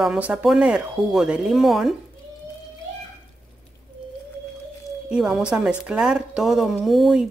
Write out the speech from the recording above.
Vamos a poner jugo de limón y vamos a mezclar todo muy